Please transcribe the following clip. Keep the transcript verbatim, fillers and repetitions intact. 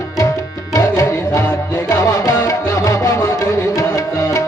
ग ग रे सा रे ग म प ग म प म ग रे सा सा.